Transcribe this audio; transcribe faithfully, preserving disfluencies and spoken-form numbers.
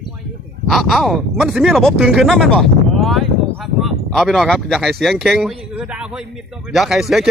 เอาเอามันสิมีระบบตึงขึ้นนะแมันบ่ โอ้ยตกครับเนาะ เอาพี่น้องครับอยากให้เสียงเข่ง เออดาวเฮ้ยมิด อยากให้เสียง